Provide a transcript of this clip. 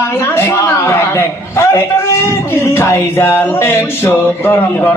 দেখ, দেখ, খাই যান 100। গরম গরম।